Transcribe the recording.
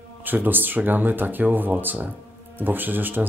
Czy dostrzegamy takie owoce? Bo przecież ten